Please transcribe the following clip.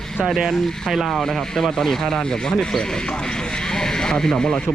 ชายแดนไทยลาวนะครับ แต่ว่าตอนนี้ท่าด่านกับว่าได้เปิดครับ พาพี่น้องมาเราชม